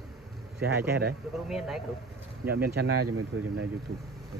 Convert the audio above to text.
សៀហាយចេះដែរ លោកគ្រូមានដែរគ្រូ? ខ្ញុំមាន channel ខ្ញុំមានធ្វើ channel YouTube។